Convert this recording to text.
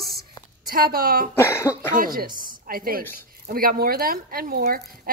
Tabajos, I think. Nice. And we got more of them and more.